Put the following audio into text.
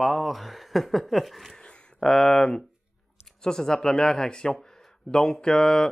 part. Ça, c'est sa première action. Donc,